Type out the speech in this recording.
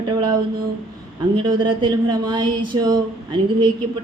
അനുഗ്രഹിക്കപ്പെട്ടവളാവുന്നു. അങ്ങയുടെ ഉദരത്തിൻ ഫലമായി ഈശോ അനുഗ്രഹിക്കപ്പെട്ട.